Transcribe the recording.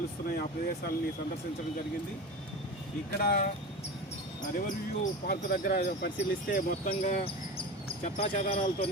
వస్తున్నాయి. ఆ ప్రదేశాలని సందర్శించడం జరిగింది. ఇక్కడ river view park దగ్గర పరిశీలిస్తే మొత్తంగా చెత్తా చెదారాలతో.